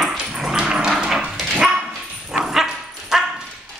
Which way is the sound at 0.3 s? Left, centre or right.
Centre.